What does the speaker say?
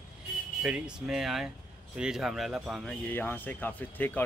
फिर इसमें आए तो ये जो अम्ब्रेला पाम है ये यहाँ से काफ़ी थिक और।